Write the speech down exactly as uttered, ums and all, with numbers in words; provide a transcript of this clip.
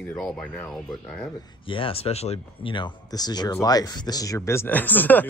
It all by now, but I haven't. Yeah, especially, you know, this is your life. This is your business.